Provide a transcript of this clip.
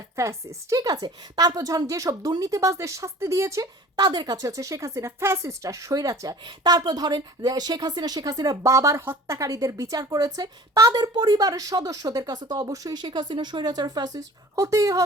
Fascist, ঠিক আছে। তারপর যখন যেসব দুর্নীতিবাজদের শাস্তি দিয়েছে তাদের কাছে হচ্ছে শেখ হাসিনা ফ্যাসিস্ট আর স্বৈরাচার। তারপর ধরেন শেখ হাসিনার বাবার হত্যাকারীদের বিচার করেছে, তাদের পরিবারের সদস্যদের কাছে তো অবশ্যই শেখ হাসিনা স্বৈরাচার ফ্যাসিস্ট হতেই হবে।